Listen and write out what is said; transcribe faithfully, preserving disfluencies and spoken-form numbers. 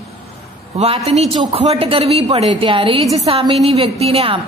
વાતની ચોખવટ કરવી પડે ત્યારે જ સામેની વ્યક્તિને.